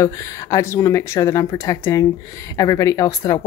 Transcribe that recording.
I just want to make sure that I'm protecting everybody else that I